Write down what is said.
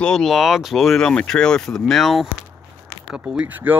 Load of logs loaded on my trailer for the mill a couple weeks ago.